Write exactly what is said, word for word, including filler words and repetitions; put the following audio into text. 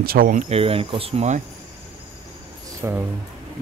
Cawang area in Koh Samui. So.